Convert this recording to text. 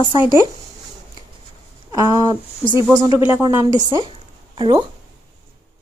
ছাইডে জীৱ জন্তুবিলাকৰ নাম দিছে আৰু।